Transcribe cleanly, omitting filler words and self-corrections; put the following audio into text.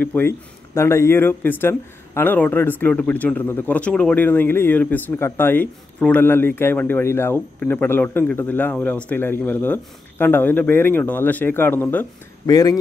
പോയി. ദാണ്ട ഈ ഒരു പിസ്റ്റൺ ആണ് റോട്ടറി ഡിസ്കിലോട്ട് പിടിച്ചുകൊണ്ടിരുന്നത്. കുറച്ചും കൂടി ഓടിയിരുന്നെങ്കിൽ ഈ ഒരു പിസ്റ്റൺ കട്ടായി ഫ്ലൂഡെല്ലാം ലീക്കായി വണ്ടി വഴിയിലാവും, പിന്നെ പെഡലൊട്ടും കിട്ടത്തില്ല, ആ ഒരു അവസ്ഥയിലായിരിക്കും വരുന്നത്. കണ്ടോ, ഇതിന്റെ ബെയറിംഗ് ഉണ്ടോ, നല്ല ഷേക്ക് ആടുന്നുണ്ട്. ബെയറിംഗ്.